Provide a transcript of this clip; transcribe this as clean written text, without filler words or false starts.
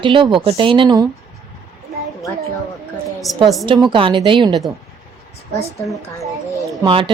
వాటిలో ఒకటైనను వాటిలో ఒక్కటైన స్పష్టము కానిదై ఉండదు. స్పష్టము కానిదే. మాట.